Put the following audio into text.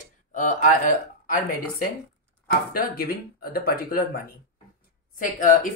our medicine after giving the particular money. If